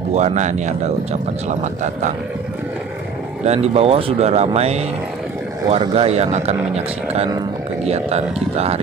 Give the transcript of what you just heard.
Buana. Ini ada ucapan selamat datang. Dan di bawah sudah ramai warga yang akan menyaksikan kegiatan kita hari.